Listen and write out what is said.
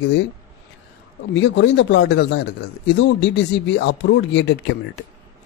இது மிக குறைந்த பிளாட்டுகள் தான் இருக்கிறது. இதுவும் DTCP approved gated community.